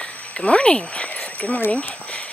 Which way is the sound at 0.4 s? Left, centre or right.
Left.